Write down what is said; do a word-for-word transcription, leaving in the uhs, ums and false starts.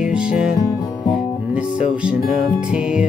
In this ocean of tears.